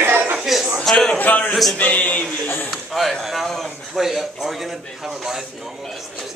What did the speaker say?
Connor's the baby. Alright, now, Wait, are we gonna have our life normal?